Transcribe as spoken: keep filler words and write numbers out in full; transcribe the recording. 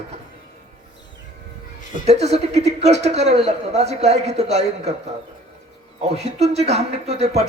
त्याच्यासाठी किती कष्ट करावे लागतात. असे गायक इथं गायन करतात. अहो, हिथून जे घाम निघतो ते.